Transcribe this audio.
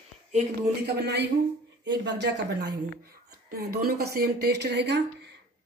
एक बूंदी का बनाई हूँ, एक बगजा का बनाई हूँ, दोनों का सेम टेस्ट रहेगा।